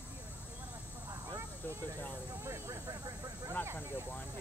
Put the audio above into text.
Nope, still totality. I'm not trying to go blind here.